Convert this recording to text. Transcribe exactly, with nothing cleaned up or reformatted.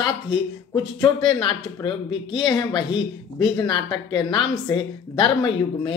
साथ ही कुछ छोटे नाट्य प्रयोग भी किए हैं। वही बीज नाटक के नाम से धर्मयुग में।